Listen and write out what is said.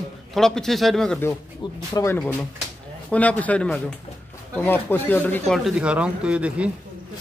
थोड़ा पीछे साइड में कर दो, दूसरा भाई ने बोलो कोई नहीं, आप इस साइड में आ जाओ। तो मैं आपको इसकी अडर की क्वालिटी दिखा रहा हूँ। तो ये देखिए।